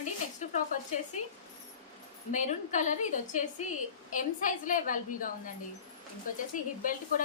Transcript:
Next frock వచ్చేసి maroon colour. ఇది వచ్చేసి ఎం సైజ్లో అవైలబుల్గా ఉందండి. ఇంకొచ్చేసి హిప్ బెల్ట్ కూడా.